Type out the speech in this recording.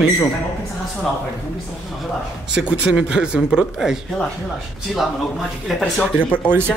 Mim, João. Mas vamos pensar racional, Carlos. Vamos pensar racional, relaxa. Você cuida, você me protege. Relaxa, relaxa. Sei lá, mano, alguma dica. Ele apareceu aqui. Olha esse